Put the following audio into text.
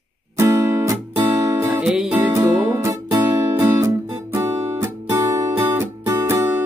A 1도.